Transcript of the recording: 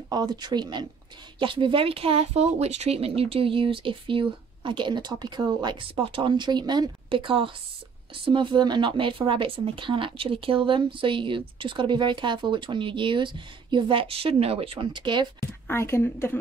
Or the treatment. You have to be very careful which treatment you do use if you are getting the topical, like spot on treatment, because some of them are not made for rabbits and they can actually kill them. So you've just got to be very careful which one you use. Your vet should know which one to give. I can definitely